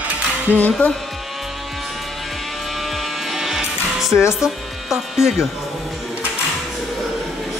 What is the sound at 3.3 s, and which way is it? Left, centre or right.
Music, centre.